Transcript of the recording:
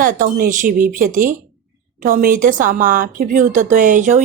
3နှစ်ရှိပြီဖြစ်သည်။ဒေါ်မေသစ္စာမှာဖြူဖြူသွယ်သွယ်ရုပ်